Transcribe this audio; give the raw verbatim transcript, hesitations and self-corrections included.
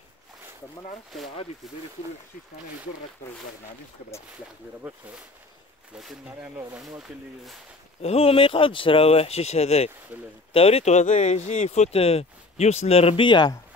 طب ما نعرفش، عادي في بالي كل الحشيش معناها يضر أكثر الزهر، ما عنديش خبره في الفلاحة كبيرة برشا، لكن معناها normalement اللي هو ما يقعدش راهو الحشيش هذا. توريتو هذا يجي يفوت يوصل للربيع.